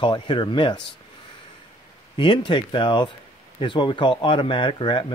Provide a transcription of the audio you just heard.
Call it hit or miss. The intake valve is what we call automatic or